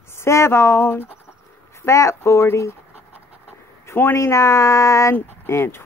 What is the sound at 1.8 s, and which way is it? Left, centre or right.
Speech, left.